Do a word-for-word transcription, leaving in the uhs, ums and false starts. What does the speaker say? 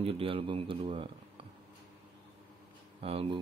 Lanjut di album kedua. Album.